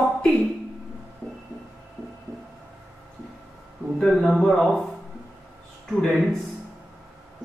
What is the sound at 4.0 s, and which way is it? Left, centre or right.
Speech, centre.